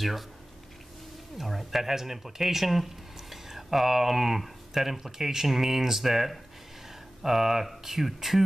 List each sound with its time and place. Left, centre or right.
1.4 s speech: centre